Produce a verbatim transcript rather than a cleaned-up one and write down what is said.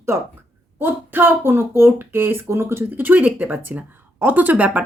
তক কোথাও কোনো কোর্ট কেস, কোনো কিছু কিছুই দেখতে পাচ্ছি না। অথচ ব্যাপার।